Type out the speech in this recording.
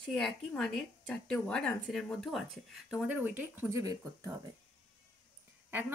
সেই একই মানের চারটে ওয়ার্ড আনসিনের মধ্যেও আছে, তোমাদের ওইটাই খুঁজে বের করতে হবে। এক।